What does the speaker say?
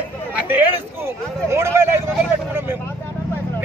ఆ లేడీస్కు 3,500 పెట్టుకున్నాం మేము.